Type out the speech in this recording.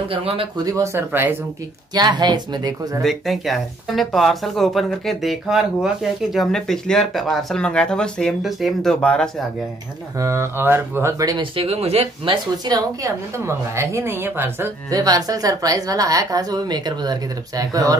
करूंगा। मैं खुद ही बहुत सरप्राइज हूँ कि क्या है इसमें, देखो जरा। देखते हैं क्या है। हमने पार्सल को ओपन करके देखा और हुआ क्या है कि जो हमने पिछली बार पार्सल मंगाया था वो same to same दोबारा से आ गया है, है ना। हाँ, और बहुत बड़ी मिस्टेक हुई मुझे। मैं सोच ही रहा हूँ कि हमने तो मंगाया ही नहीं है पार्सल, तो ये पार्सल सरप्राइज वाला आया कहाँ से? वो भी मेकर बाजार की तरफ से आया, कोई और।